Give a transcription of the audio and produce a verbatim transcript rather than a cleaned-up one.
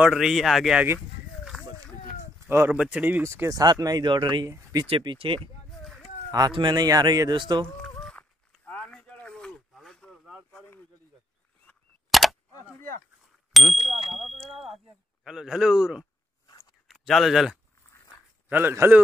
दौड़ रही है आगे आगे और बछड़ी भी उसके साथ में ही दौड़ रही है पीछे पीछे, हाथ में नहीं आ रही है दोस्तों। चलो चलो चलो चलो चलो चलो।